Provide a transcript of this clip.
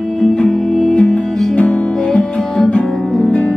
You never knew.